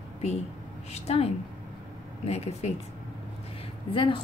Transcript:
פי 2 מהיקפית. זה נכון.